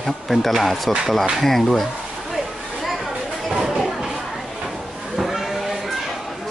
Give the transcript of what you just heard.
ครับเป็นตลาดสดตลาดแห้งด้วย